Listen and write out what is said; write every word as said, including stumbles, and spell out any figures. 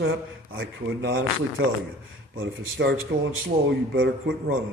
I couldn't honestly tell you. But if it starts going slow, you better quit running.